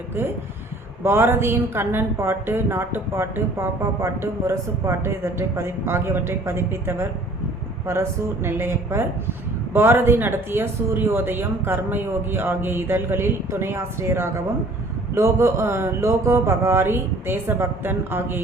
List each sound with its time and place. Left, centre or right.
0.2 s a woman's voice: right